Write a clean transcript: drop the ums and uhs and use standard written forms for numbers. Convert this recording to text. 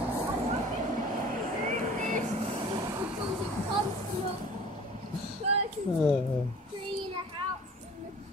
I wonder if they're doing this because it comes from a person cleaning a house in the